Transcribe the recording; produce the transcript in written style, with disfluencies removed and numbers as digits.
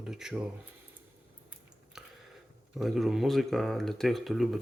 До чого. Але я кажу, музика для тих, хто любить.